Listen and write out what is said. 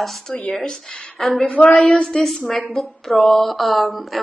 Last 2 years. And before I use this MacBook Pro.